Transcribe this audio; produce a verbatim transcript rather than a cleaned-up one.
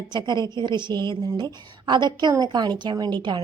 പച്ചക്കറിയൊക്കെ കൃഷി ചെയ്യുന്നുണ്ട്. അതൊക്കെ ഒന്ന് കാണിക്കാൻ വേണ്ടിയിട്ടാണ്.